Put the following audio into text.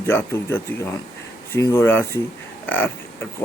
জাতক জাতিকা হন। সিংহ রাশি।